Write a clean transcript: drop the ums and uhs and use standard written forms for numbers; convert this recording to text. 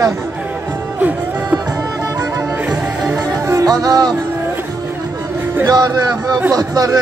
Anam, yarım, övladlarım.